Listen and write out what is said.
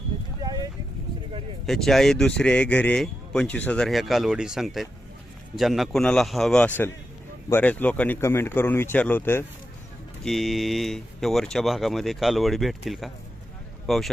ह्याची आई दुसरी आहे, घरी आहे. 25,000 ह्या कालवडी सांगतायत. ज्यांना कोणाला हवं असेल, बऱ्याच लोकांनी कमेंट करून विचारलं होतं की ह्या वरच्या भागामध्ये कालवडी भेटतील का, पाहू.